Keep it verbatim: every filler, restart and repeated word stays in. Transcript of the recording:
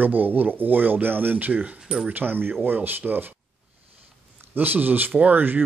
Dribble a little oil down into every time you oil stuff. This is as far as you